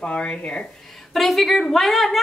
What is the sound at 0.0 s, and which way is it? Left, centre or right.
Speech, left.